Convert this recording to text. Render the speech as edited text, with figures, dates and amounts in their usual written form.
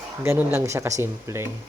Ganun lang siya kasimple.